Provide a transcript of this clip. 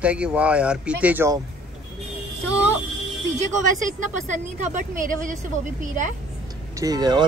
है कि वाह यार पीते जाओ। तो पीजे को वैसे इतना पसंद नहीं था, बट मेरे वजह से वो भी पी रहा है। ठीक है। और।